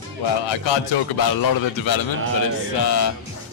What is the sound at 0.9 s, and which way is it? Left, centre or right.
A man's voice, left.